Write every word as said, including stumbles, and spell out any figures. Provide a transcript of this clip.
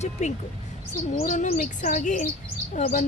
Pink. So ಮೂರನ್ನು mix ಆಗಿ ಬಂದು.